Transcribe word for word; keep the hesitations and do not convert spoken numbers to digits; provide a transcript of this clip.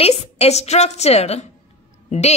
Structure.